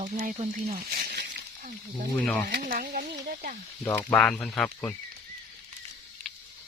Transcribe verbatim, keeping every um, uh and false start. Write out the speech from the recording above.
อกใหญ่เพิ่นพี่น้อง อุ้ยเนาะ ข้างหลังกันนี่เด้อจ้ะ ดอกบานเพิ่นครับพุ่น